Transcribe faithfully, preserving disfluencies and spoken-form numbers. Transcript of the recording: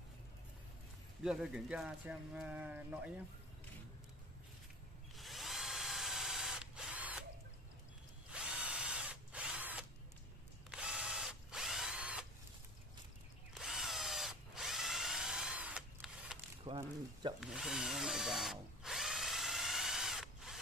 Bây giờ tôi kiểm tra xem nõi nhé. Khoan chậm nó không nó lại vào.